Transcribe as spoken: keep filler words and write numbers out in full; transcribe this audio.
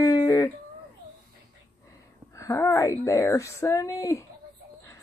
All right there, Sonny.